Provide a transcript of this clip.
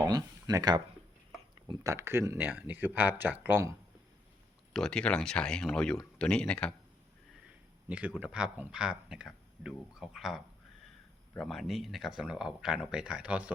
2นะครับ ผมตัดขึ้นเนี่ยนี่คือภาพจากกล้อง ตัวที่กำลังฉายของเราอยู่ตัวนี้นะครับ นี่คือคุณภาพของภาพนะครับ ดูคร่าวๆ ประมาณนี้นะครับสำหรับเอาการเอาไปถ่ายทอดสด